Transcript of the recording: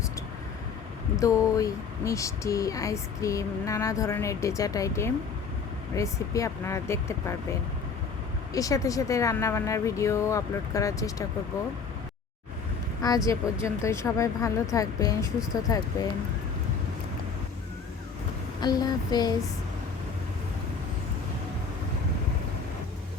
দই, মিষ্টি, আইসক্রিম, নানা ধরনের dessert item recipe আপনারা দেখতে পারবেন। এর সাথে সাথে রান্নাবান্নার ভিডিও আপলোড করার চেষ্টা করব। আজ এ পর্যন্তই। সবাই ভালো থাকবেন, সুস্থ থাকবেন। আল্লাহ হাফেজ।